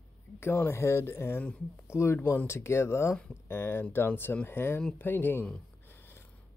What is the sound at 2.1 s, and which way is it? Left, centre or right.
Speech, left.